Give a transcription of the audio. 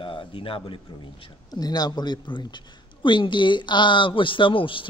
Di Napoli e provincia. Di Napoli e provincia. Quindi a questa mostra.